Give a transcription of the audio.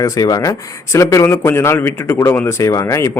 செய்வாங்க. சில பேர் வந்து கொஞ்ச நாள் விட்டுட்டு கூட வந்து செய்வாங்க. இப்போ